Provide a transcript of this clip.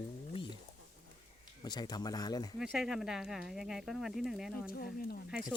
ไม่ใช่ธรรมดาแล้วนะ ไม่ใช่ธรรมดาค่ะ ยังไงก็รางวัลที่หนึ่งแน่นอนค่ะให้โช